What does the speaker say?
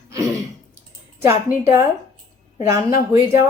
চাটনিটা রান্না হয়ে যাওয়া।